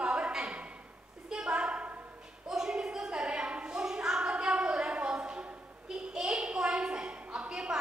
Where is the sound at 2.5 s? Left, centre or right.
Centre.